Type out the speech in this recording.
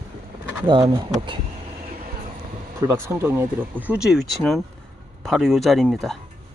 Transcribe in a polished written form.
그 다음에 이렇게 블박 선정해 드렸고, 휴지 위치는 바로 요 자리입니다.